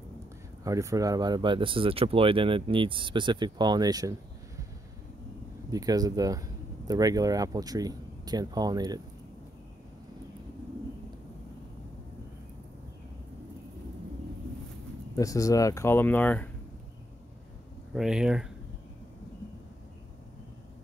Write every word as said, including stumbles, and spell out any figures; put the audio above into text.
I already forgot about it, but this is a triploid and it needs specific pollination because of the, the regular apple tree can't pollinate it. This is a columnar right here.